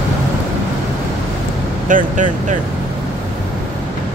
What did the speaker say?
Turn, turn, turn.